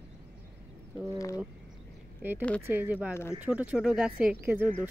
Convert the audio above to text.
তো এটা হচ্ছে এই যে বাগান, ছোট ছোট গাছে খেজুর।